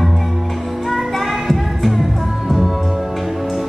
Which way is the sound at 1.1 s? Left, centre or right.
Centre.